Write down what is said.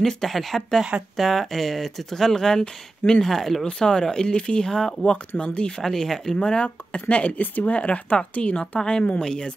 نفتح الحبة حتى تتغلغل منها العصارة اللي فيها، وقت ما نضيف عليها المرق أثناء الاستواء راح تعطينا طعم مميز.